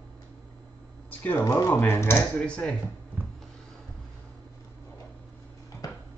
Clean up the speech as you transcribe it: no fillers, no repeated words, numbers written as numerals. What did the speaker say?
Let's get a logo man, guys. What do you say?